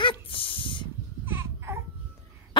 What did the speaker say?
Ats.